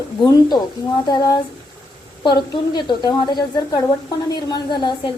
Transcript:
भुनतो किंवा त्याला परतून घेतो तेव्हा त्याच्यात जर कडवटपणा निर्माण झाला असेल.